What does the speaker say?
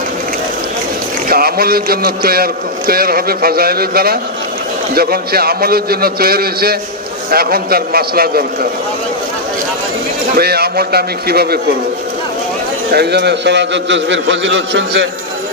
তা আমলের জন্য তৈয়ার হবে ফাজাইলের দ্বারা। যখন সে আমলের জন্য তৈরি হয়েছে, এখন তার মাসলা দরকার, এই আমলটা আমি কিভাবে করব। একজনের সালাত তসবির ফজিলত শুনছে,